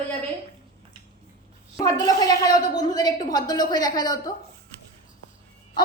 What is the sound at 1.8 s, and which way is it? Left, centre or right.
Speech, centre.